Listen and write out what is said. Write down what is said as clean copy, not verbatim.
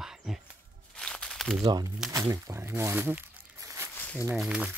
Nha. Giòn, ăn được quả ngon lắm. Cái này.